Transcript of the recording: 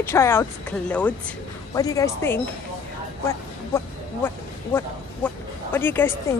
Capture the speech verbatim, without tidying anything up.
Try out clothes. What do you guys think? What, what, what, what, what, what do you guys think?